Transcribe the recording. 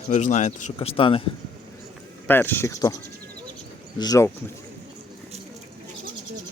Ви ж знаєте, що каштани перші, хто жовкнуть.